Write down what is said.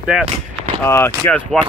That. You guys watch.